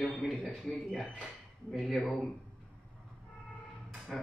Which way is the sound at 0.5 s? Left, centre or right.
Left.